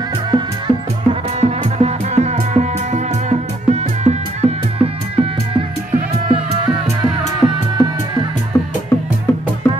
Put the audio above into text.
(no speech)